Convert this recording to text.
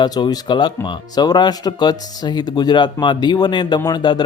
24 કલાકમાં સૌરાષ્ટ્ર, કચ્છ સહિત ગુજરાતમાં દીવ અને દમણ, દાદરા.